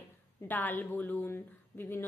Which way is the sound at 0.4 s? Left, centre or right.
Left.